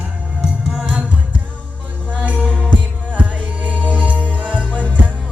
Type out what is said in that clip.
หากว่าเจ้าบ่ทันมีภัยหากว่าเจ้า